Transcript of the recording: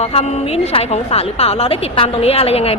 คำวินิจฉัยของศาลหรือเปล่าเราได้ติดตามตรงนี้อะไรยังไง